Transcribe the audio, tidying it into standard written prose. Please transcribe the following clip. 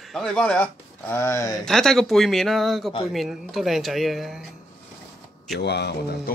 等你翻嚟啊！唉，睇一睇個背面啦，個背面都靚仔嘅。幾好啊，我覺得都。